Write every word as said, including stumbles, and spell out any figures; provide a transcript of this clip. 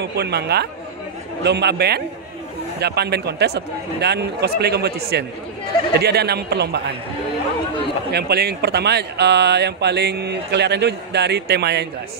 Maupun manga, lomba band, Japan Band Contest, dan cosplay competition. Jadi ada enam perlombaan. Yang paling pertama, uh, yang paling kelihatan itu dari tema yang jelas.